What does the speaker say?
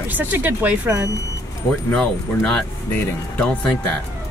You're such a good boyfriend. Wait, no, we're not dating. Don't think that.